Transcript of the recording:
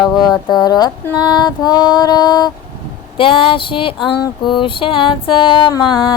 रत्न थोर, त्याशी अंकुशाचा.